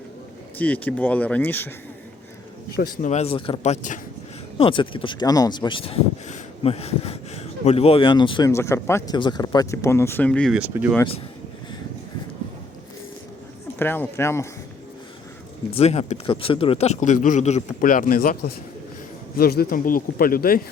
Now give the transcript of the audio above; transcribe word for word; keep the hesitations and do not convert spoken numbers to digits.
Ті, які бували раніше. Щось нове з Закарпаття. Ну, це такий трошки анонс, бачите. Ми у Львові анонсуємо Закарпаття, в Закарпатті поанонсуємо Львів, я сподіваюся. Прямо, прямо. Дзига під клепсидрою. Теж колись дуже-дуже популярний заклад. Завжди там було купа людей.